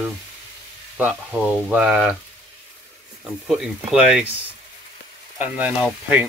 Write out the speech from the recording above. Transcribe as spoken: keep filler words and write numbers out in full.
That hole there and put in place, and then I'll paint.